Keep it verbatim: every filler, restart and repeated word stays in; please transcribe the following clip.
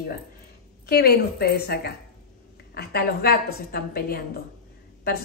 ¿Qué ven ustedes acá? Hasta los gatos están peleando.